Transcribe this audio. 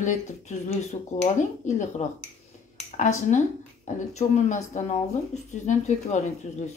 Litr tuzli suv qilib oling, iliqroq. Ana shuni cho'milmasdan oldin ustingizdan to'kib oling tuzli.